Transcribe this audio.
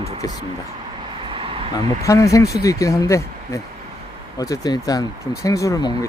좋겠습니다. 뭐 파는 생수도 있긴 한데, 네. 어쨌든 일단 좀 생수를 먹는 게.